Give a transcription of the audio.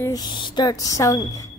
Start selling.